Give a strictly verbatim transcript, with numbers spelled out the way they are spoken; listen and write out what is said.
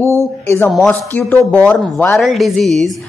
Is a mosquito borne viral disease.